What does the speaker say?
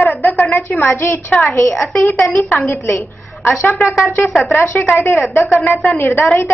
रद्द करण्याची माझी इच्छा आहे, असेही त्यांनी सांगितले. अशा प्रकारचे 1700 कायदे रद्द करण्याचा निर्धारही.